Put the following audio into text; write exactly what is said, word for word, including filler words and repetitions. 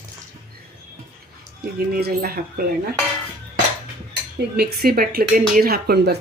ಈಗ ನೀರೆಲ್ಲ ಹಾಕ್ಕೊಳ್ಳೋಣ. ಈಗ ಮಿಕ್ಸಿ ಬಟ್ಲಿಗೆ ನೀರು ಹಾಕ್ಕೊಂಡು ಬರ್ತೀನಿ.